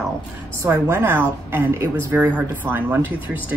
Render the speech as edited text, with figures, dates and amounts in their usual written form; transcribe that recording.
So I went out and it was very hard to find. 123 Stitch.